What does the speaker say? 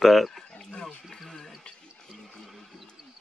That. Oh, good.